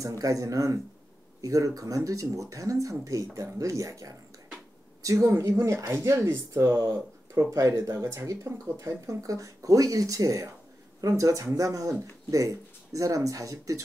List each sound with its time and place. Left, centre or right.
0.0 s speech: right